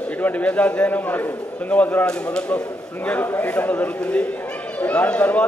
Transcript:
ఇటువంటి వేదాధ్యయనం మనకు తుంగభద్ర నది మొదట్లో శృంగేరి పీఠంలో జరుగుతుంది. దాని తర్వాత.